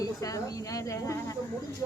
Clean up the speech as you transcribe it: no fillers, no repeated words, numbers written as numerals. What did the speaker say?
சாமி.